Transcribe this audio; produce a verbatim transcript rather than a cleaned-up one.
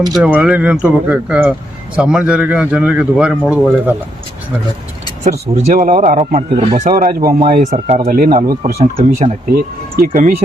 ಅಂತ ಒಳ್ಳೆ ನಿರ್ಣಯ ತಗೋಬೇಕು. ಸಾಮಾನ್ಯ ಜನರಿಗೆ ಜನರಿಗೆ ದುಬಾರಿ ಮಾಡೋದು ಒಳ್ಳೇದಲ್ಲ. ಸರ್, ಸುರ್ಜೇವಾಲ ಅವರು ಆರೋಪ ಮಾಡ್ತಿದ್ರು, ಬಸವರಾಜ ಬೊಮ್ಮಾಯಿ ಸರ್ಕಾರದಲ್ಲಿ ನಲ್ವತ್ತು ಪರ್ಸೆಂಟ್ ಕಮಿಷನ್ ಐತಿ, ಈ ಕಮಿಷನ್.